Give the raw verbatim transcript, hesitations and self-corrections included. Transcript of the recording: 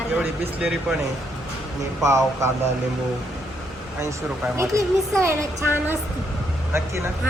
एवढी बिसलेरी पण आहे आणि पाव, कांदा, लिंबू ऐंशी रुपयामध्ये. इथली मिसळ आहे ना, छान असते. नक्की ना?